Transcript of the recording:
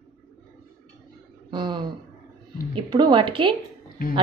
ఇప్పుడు వాటికి.